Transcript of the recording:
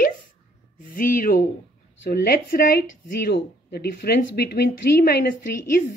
Is 0. So let's write 0. The difference between 3 minus 3 is